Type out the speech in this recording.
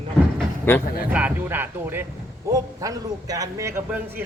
นะ ศาสตร์อยู่หน้าตู้เด้โอ้ทั้งลูกการแม่กับเบิ้งสิ